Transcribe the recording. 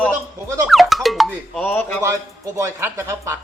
ผมก็ต้องฝากช่องผมดิ อ๋อครับ โกบอยโกบอยคัทนะครับฝาก